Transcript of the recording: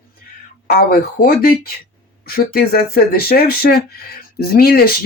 А виходить, що ти за це дешевше зміниш.